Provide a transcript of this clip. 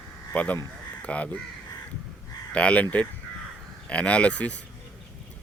పదం కాదు. Talented, analysis.